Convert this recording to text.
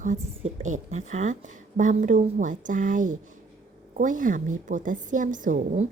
ข้อที่ 11 นะคะบำรุงหัวใจ กล้วยหามีโพแทสเซียมสูง